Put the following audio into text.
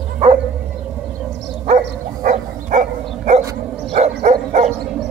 (no speech)